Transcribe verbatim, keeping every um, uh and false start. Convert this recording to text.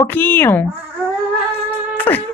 Pouquinho.